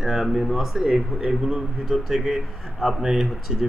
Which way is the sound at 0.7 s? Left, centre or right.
Right.